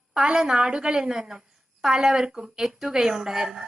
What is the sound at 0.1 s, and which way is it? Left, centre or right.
A woman's voice, centre.